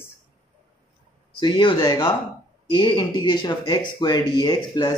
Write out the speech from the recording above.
So ये हो जाएगा a integration of x square dx plus.